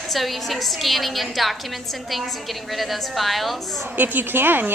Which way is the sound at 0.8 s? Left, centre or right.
Centre.